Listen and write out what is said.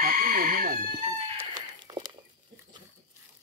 Him name, man.